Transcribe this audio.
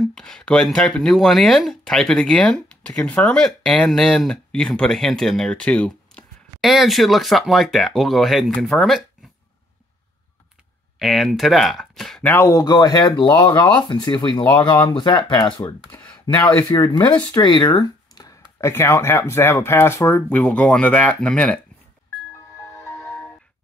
Go ahead and type a new one in, type it again to confirm it, and then you can put a hint in there too. And should look something like that. We'll go ahead and confirm it. And ta-da. Now we'll go ahead and log off and see if we can log on with that password. Now, if your administrator account happens to have a password, we will go on to that in a minute.